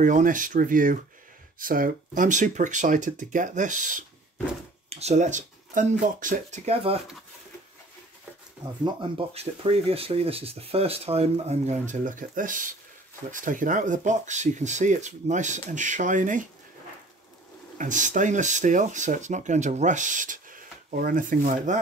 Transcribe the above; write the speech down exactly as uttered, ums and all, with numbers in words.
Honest review. So I'm super excited to get this. So let's unbox it together. I've not unboxed it previously. This is the first time I'm going to look at this. So let's take it out of the box. You can see it's nice and shiny and stainless steel, so it's not going to rust or anything like that.